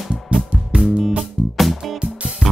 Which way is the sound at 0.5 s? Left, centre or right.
Right.